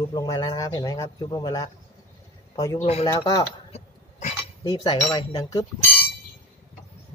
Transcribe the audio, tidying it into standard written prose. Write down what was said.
ยุบลงไปแล้วนะครับ เห็นไหมครับ ยุบลงไปแล้ว พอยุบลงไปแล้วก็ รีบใส่เข้าไปดังกึ๊บ